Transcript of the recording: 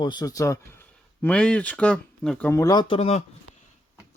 Ось оця миєчка акумуляторна.